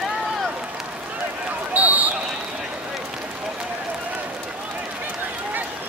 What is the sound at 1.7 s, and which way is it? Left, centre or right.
Run, right.